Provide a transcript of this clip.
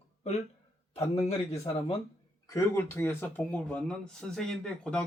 받는 거니까 이 사람은 교육을 통해서 봉급을 받는 선생인데 고등학교.